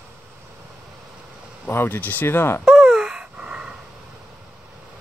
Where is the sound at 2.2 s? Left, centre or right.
Left.